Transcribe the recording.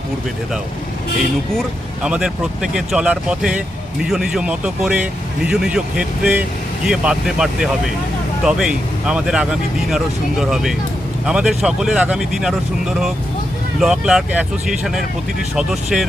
নূপুর বেঁধে দাও। এই নূপুর আমাদের প্রত্যেকে চলার পথে নিজ নিজ মতো করে নিজ নিজ ক্ষেত্রে গিয়ে বাঁধতে পারতে হবে, তবেই আমাদের আগামী দিন আরও সুন্দর হবে। আমাদের সকলের আগামী দিন আরও সুন্দর হোক। ল ক্লার্ক অ্যাসোসিয়েশনের প্রতিটি সদস্যের।